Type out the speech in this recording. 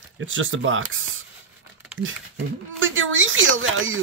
It's just a box. But the resale value.